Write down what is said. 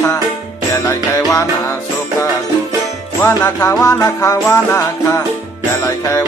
Belai khai wana sukha do. Wanakha, wanakha, wanakha, belai khai.